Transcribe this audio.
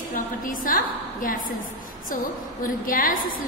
Properties of gases. So ஒரு gases.